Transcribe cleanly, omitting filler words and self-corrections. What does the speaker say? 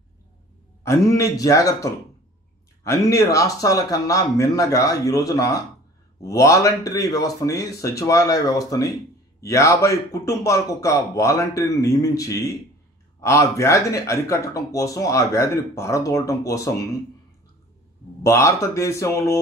అన్ని జాగ్రత్తలు అన్ని రాష్ట్రాల కన్నా మిన్నగా ఈ రోజున వాలంటరీ వ్యవస్థని, సచివాలయ వ్యవస్థని 50 కుటుంబాలకు ఒక వాలంటీర్ని నియమించి ఆ వ్యాధిని అరికట్టడం కోసం, ఆ వ్యాధిని పారదోలటం కోసం భారతదేశంలో.